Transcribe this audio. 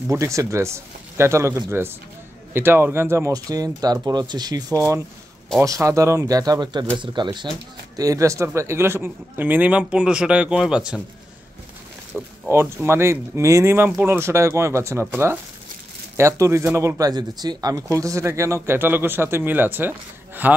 বুটিক্সের dress, ক্যাটালগের dress. এটা organza muslin, তারপর হচ্ছে শিফন, অসাধারণ গেট আপ একটা ড্রেসের কালেকশন। তো এই ড্রেসটার এগুলো মিনিমাম 1500 টাকা কমে পাচ্ছেন, মানে মিনিমাম 1500 টাকা কমে পাচ্ছেন আপনারা। এত রিজনেবল প্রাইসে দিচ্ছি। আমি খুলতেছি এটা কেন, ক্যাটালগের সাথে মিল আছে।